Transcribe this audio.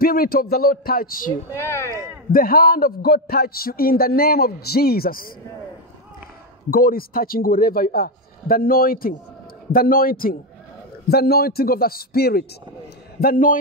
Spirit of the Lord touch you. Amen. The hand of God touch you in the name of Jesus. God is touching wherever you are. The anointing, the anointing, the anointing of the Spirit, the anointing.